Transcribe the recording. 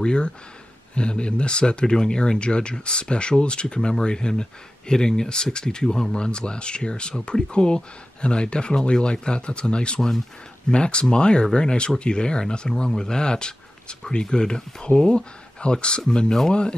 Career. And in this set, they're doing Aaron Judge specials to commemorate him hitting 62 home runs last year. So pretty cool, and I definitely like that. That's a nice one. Max Meyer, very nice rookie there. Nothing wrong with that. It's a pretty good pull. Alex Manoah.